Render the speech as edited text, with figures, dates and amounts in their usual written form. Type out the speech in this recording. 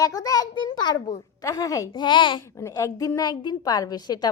একদা একদিন পারবো। তাই? হ্যাঁ। মানে একদিন না একদিন পারবে সেটা।